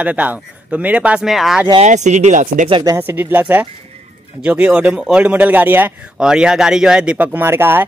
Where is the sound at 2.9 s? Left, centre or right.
Right.